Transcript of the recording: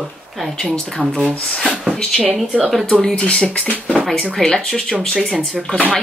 Okay, I've changed the candles. This chair needs a little bit of WD-60. Right, okay, let's just jump straight into it because my